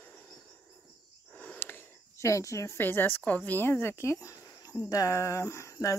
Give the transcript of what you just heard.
Gente, a gente fez as covinhas aqui das